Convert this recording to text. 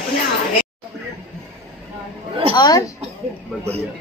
और बस बढ़िया।